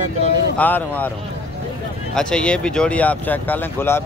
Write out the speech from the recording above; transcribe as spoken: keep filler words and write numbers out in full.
आ रहा हूँ, आ रहा हूँ। अच्छा, ये भी जोड़ी आप चेक कर लें, गुलाबी।